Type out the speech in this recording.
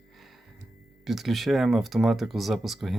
Підключаємо автоматику запуску.